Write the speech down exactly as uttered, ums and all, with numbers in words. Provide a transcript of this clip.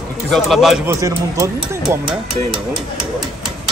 Quem quiser o trabalho de você no mundo todo, não tem como, né? Tem não.